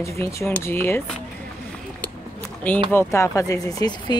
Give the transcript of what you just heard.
De 21 dias em voltar a fazer exercício físico.